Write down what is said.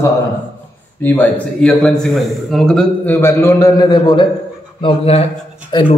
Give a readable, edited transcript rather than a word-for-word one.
സാധനമാണ് ഈ wipes, year cleansing wipe. നമുക്കിത് വിരലുകൊണ്ട് തന്നെ ഇതേപോലെ നമുക്കിങ്ങനെ അതിന്റെ.